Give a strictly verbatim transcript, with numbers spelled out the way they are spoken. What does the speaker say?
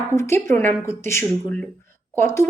ঠাকুরকে প্রণাম করতে শুরু করলো। কত।